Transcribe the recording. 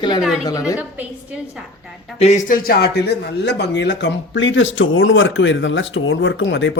വരുന്നുള്ളത്. Pastel ചാർട്ടാട്ടോ. Pastel ചാർട്ടിൽ നല്ല ഭംഗിയുള്ള complete stone work വരുന്നുള്ള stone വർക്കും അതേപോലെ.